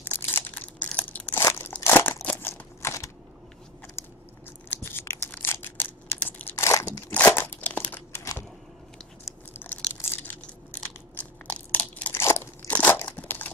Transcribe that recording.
(no speech)